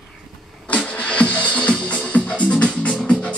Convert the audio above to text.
(no speech)